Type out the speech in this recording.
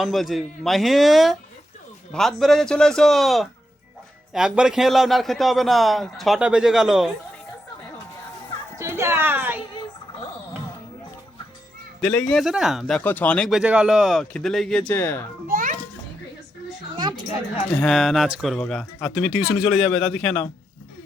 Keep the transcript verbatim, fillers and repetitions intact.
বলছি মাহি, ভাত বেড়েছে, চলে এসো। একবার খেয়ে নাও, না আর খেতে হবে না, ছটা বেজে গেল। খিদে লেগে গিয়েছে না? দেখো অনেক বেজে গেল, খিদে লেগে গিয়েছে। হ্যাঁ, নাচ করবো গা। আর তুমি টিউশনে চলে যাবে, তাতে খেয়ে নাও।